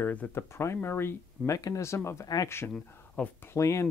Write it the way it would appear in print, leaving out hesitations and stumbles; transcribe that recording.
That the primary mechanism of action of Plan.